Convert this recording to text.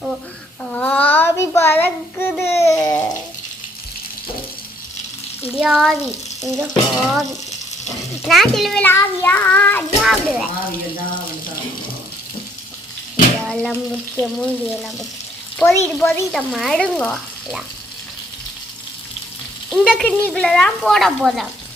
ஓ, ஆவி பறக்குது. இது ஆவி, இங்க ஆவி. நான் சிலுவையில் ஆவியா சாப்பிடுவேன். இதெல்லாம் முக்கிய மூடி எல்லாம் பொதிட்டு பொதிட்டு மடுங்கோ. எல்லாம். இந்த கிண்ணிக்குள்ள தான் போட போதும்.